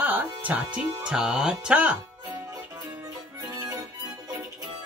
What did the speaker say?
Tati, ta, ta.